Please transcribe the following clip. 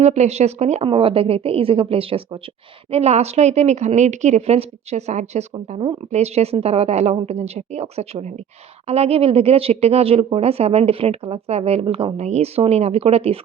Place చేసుకొని అమ్మవారి దగ్గర అయితే ఈజీగా ప్లేస్ చేసుకోవచ్చు. నేను లాస్ట్లో అయితే మీకు అన్నిటికీ reference pictures add చేసుకుంటాను. ప్లేస్ చేసిన తర్వాత ఎలా ఉంటుందని చెప్పి ఒకసారి చూడండి. అలాగే వీళ్ళ దగ్గర చిట్టి గాజులు కూడా 7 డిఫరెంట్ కలర్స్ అవైలబుల్గా ఉన్నాయి. సో నేను అవి కూడా తీసుకున్నాను.